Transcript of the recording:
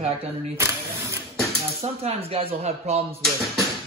Packed underneath there. Now sometimes guys will have problems with